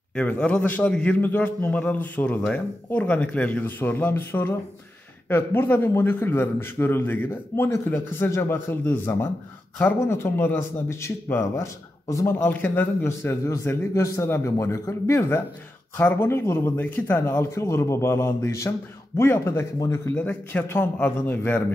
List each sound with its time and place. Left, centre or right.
0.1 s a man's voice: centre